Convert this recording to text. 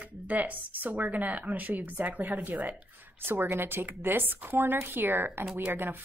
This. So I'm gonna show you exactly how to do it. So we're gonna take this corner here and we are gonna